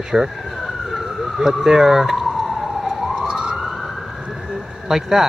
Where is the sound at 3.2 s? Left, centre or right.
Centre.